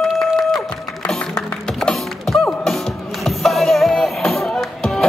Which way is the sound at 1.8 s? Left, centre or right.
Centre.